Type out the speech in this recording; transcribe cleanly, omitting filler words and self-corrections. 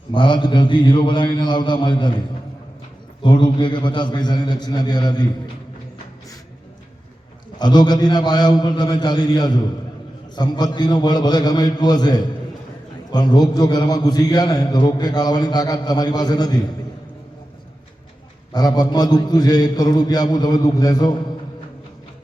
મારા ઘરથી હીરો બનાવીને લાવતા મારી તારી 100 રૂપિયા કે 50 પૈસાની દક્ષિણા ત્યારે હતી. અધોગતિના પાયા ઉપર તમે ચાલી રહ્યા છો. સંપત્તિનું બળ ભલે ગમે એટલું હશે, પણ રોગ જો ઘરમાં ઘૂસી ગયા ને તો રોગને કાઢવાની તાકાત તમારી પાસે નથી. તારા પગમાં દુખતું છે, 1 કરોડ રૂપિયા આપું, તમે દુઃખ લેશો?